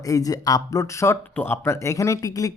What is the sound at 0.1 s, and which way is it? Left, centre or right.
Speech, left.